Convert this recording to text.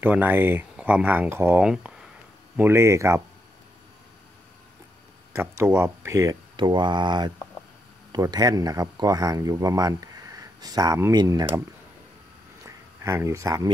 ตัวในความห่างของ มูเล่กับ ตัวเพจตัวแท่นนะครับ ก็ห่างอยู่ประมาณ 3 มิลนะครับ ห่างอยู่ 3 มิล